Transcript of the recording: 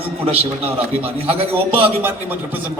ಕೂಡ ಶಿವಣ್ಣ ಅವರ ಅಭಿಮಾನಿ. ಹಾಗಾಗಿ ಒಬ್ಬ ಅಭಿಮಾನಿ ನಿಮ್ಮನ್ನು ರಿಪ್ರೆಸೆಂಟ್.